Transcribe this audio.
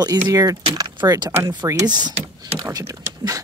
Easier for it to unfreeze or to.